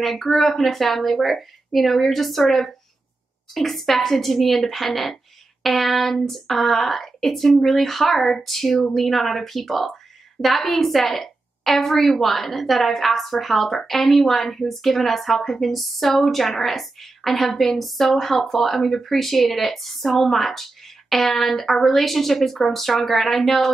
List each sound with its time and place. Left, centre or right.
0.0 s a woman's voice: centre